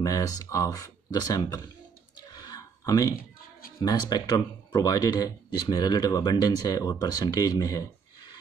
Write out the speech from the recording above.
Mass of the sample. हमें mass spectrum provided है जिसमें रिलेटिव अबंडेंस है और परसेंटेज में है।